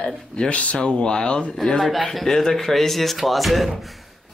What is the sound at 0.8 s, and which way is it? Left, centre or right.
Speech, left.